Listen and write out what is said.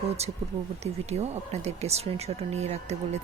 হচ্ছে পূর্ববর্তী ভিডিও, আপনাদেরকে স্ক্রিনশটও নিয়ে রাখতে বলেছি।